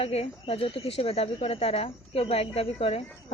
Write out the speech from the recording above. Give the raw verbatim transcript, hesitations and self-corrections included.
লাগে বা যৌতুক হিসেবে দাবি করে তারা, কেউ বাইক দাবি করে।